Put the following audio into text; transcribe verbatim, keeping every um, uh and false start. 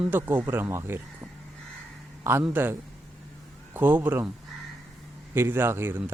கோபுரமாக இருக்கும். அந்த கோபுரம் பெரிதாக இருந்தால்.